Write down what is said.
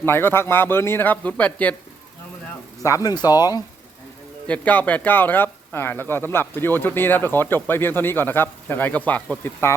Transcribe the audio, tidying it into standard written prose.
ไหนก็ทักมาเบอร์นี้นะครับ 087 312 7989 นะครับ แล้วก็สำหรับวิดีโอชุดนี้นะครับจะขอจบไปเพียงเท่านี้ก่อนนะครับ ยังไงก็ฝากกดติดตาม